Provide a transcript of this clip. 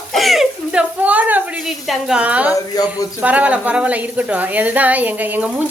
இந்த போன் அப்படி தங்கம். சரியா போச்சு. பரவாயில்ல பரவாயில்ல, இருக்கட்டும். இதுதான் எங்க மூஞ்சி.